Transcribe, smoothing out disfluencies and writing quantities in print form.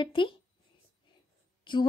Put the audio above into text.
थी। Q1।